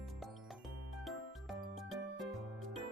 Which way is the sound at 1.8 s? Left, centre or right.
Centre.